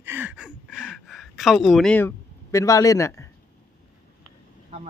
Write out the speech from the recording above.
เข้าอู่นี่เป็นว่าเล่นอะ ทำ